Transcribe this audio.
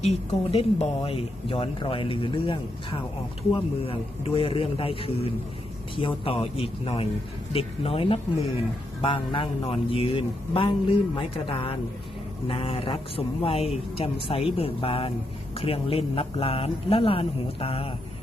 อีโกลเด้นบอย ย้อนรอยลือเลื่อง ข่าวออกทั่วเมือง ด้วยเรื่องได้คืน เที่ยวต่ออีกหน่อย เด็กน้อยนับหมื่น บ้างนั่งนอนยืน บ้างลื่นไม้กระดาน น่ารักสมวัย แจ่มใสเบิกบาน เครื่องเล่นนับล้านละลานหูตา